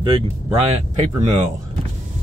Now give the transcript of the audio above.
Big Bryant paper mill.